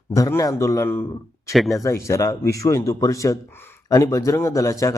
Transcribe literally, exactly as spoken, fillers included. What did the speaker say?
धरणे आंदोलन छेडण्याचा इशारा विश्व हिंदू परिषद आणि बजरंग दलाच्या.